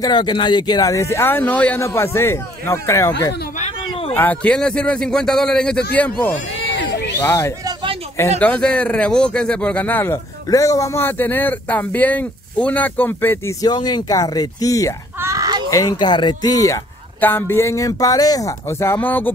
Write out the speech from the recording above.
Creo que nadie quiera decir, ah, no, ya no pasé. No creo que. Vámonos, vámonos. ¿A quién le sirven $50 en este tiempo? Vaya. Entonces rebúsquense por ganarlo. Luego vamos a tener también una competición en carretilla. En carretilla. También en pareja. O sea, vamos a ocupar.